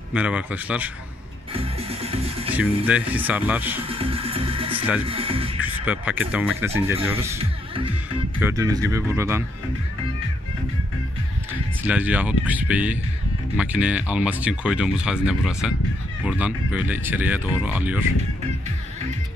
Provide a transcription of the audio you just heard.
Merhaba arkadaşlar. Şimdi de Hisarlar silaj küspe paketleme makinesi inceliyoruz. Gördüğünüz gibi buradan silaj yahut küspeyi makineye alması için koyduğumuz hazne burası. Buradan böyle içeriye doğru alıyor.